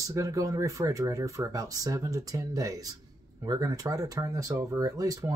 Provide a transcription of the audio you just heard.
This is going to go in the refrigerator for about 7 to 10 days. We're going to try to turn this over at least